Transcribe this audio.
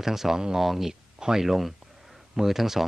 ทั้งสองงอหงิกห้อยลง มือทั้งสอง